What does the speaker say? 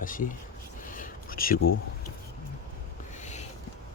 다시 붙이고.